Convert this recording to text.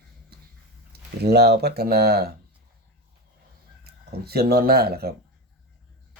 เป็นลาวพัฒนา ของเซียนนอนหน้านะครับ